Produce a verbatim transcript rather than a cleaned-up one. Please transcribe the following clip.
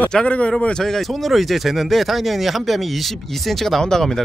자, 그리고 여러분 저희가 손으로 이제 재는데 타이니 형이 한 뺨이 이십이 센티미터가 나온다고 합니다.